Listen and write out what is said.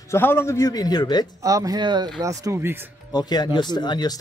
So how long have you been here, Ubaid? I'm here last 2 weeks. Okay, and you're